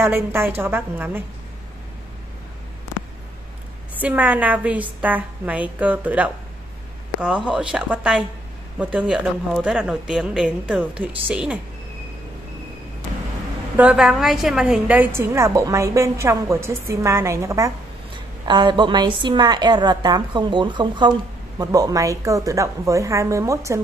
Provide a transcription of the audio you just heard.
Lên tay cho các bác cùng ngắm này. Cyma Navistar, máy cơ tự động, có hỗ trợ qua tay, một thương hiệu đồng hồ rất là nổi tiếng đến từ Thụy Sĩ này. Rồi và ngay trên màn hình đây chính là bộ máy bên trong của chiếc Sima này nha các bác. Bộ máy Sima R80400, một bộ máy cơ tự động với 21 chân.